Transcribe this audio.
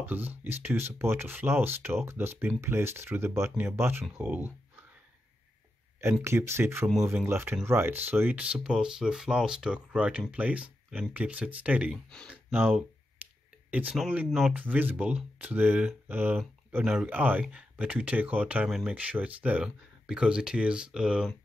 Purpose is to support a flower stalk that's been placed through the boutonniere buttonhole and keeps it from moving left and right. So it supports the flower stalk right in place and keeps it steady. Now, it's normally not visible to the ordinary eye, but we take our time and make sure it's there because it is